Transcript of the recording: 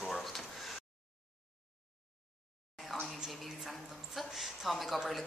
Áine Ní Shléibhín is ainm domsa. Táim ag obair le.